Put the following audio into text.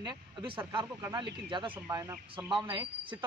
अभी सरकार को करना है, लेकिन ज़्यादा संभावना है।